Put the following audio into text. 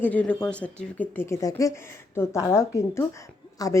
যদি কোনো সার্টিফিকেট থেকে থাকে, তো তারাও কিন্তু আবেদন।